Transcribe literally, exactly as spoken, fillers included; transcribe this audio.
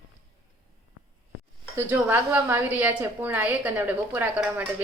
તો જો વાગવામાં આવી રહ્યા છે પૂણા એક અને આપણે બપોરા કરવા માટે.